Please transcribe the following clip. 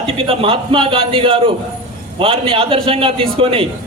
జాతిపిత మహాత్మా గాంధీ గారు వారిని ఆదర్శంగా తీసుకొని.